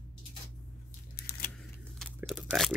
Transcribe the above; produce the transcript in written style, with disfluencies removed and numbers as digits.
Pick up the pack.